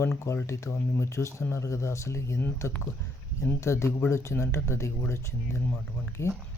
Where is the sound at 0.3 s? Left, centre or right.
Left.